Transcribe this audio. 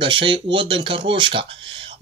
Dhashay waddanka Ruushka.